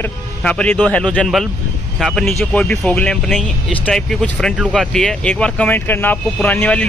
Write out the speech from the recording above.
यहाँ पर ये दो हेलोजन बल्ब, यहाँ पर नीचे कोई भी फॉग लैंप नहीं, इस टाइप की कुछ फ्रंट लुक आती है। एक बार कमेंट करना आपको पुरानी वाली।